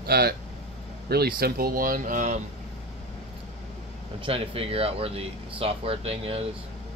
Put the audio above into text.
Really simple one. I'm trying to figure out where the software thing is.